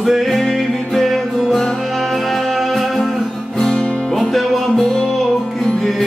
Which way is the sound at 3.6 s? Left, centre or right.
Centre.